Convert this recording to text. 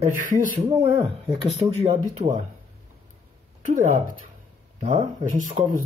É difícil? Não é. É questão de habituar. Tudo é hábito. Tá? A gente escova os